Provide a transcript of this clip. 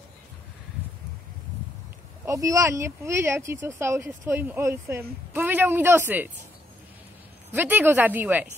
Obi-Wan nie powiedział ci, co stało się z twoim ojcem. Powiedział mi dosyć, że ty go zabiłeś.